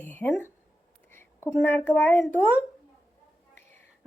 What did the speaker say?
है ना? खूप नाटकं बाळ आहे ना तू.